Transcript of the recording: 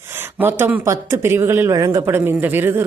மொத்தம் 10 பிரிவுகளில் வழங்கப்படும் இந்த விருது.